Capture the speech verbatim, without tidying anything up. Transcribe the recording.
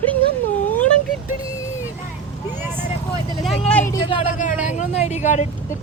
എടി, ഞാൻ നാണം കിട്ടടി. ഞങ്ങൾ I D കാർഡൊക്കെ, ഞങ്ങളൊന്നും I D card.